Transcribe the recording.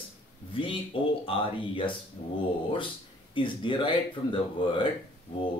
V-O-R-E-S, vores, is derived from the word.